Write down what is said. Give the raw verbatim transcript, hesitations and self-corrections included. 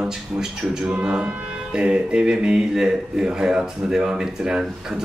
Çıkmış çocuğuna e, ev emeğiyle e, hayatını devam ettiren kadın.